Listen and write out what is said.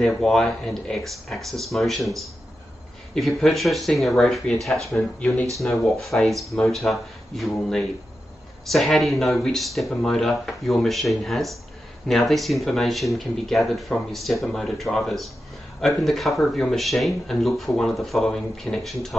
Their Y and X axis motions. If you're purchasing a rotary attachment, you'll need to know what phase motor you will need. So how do you know which stepper motor your machine has? Now this information can be gathered from your stepper motor drivers. Open the cover of your machine and look for one of the following connection types.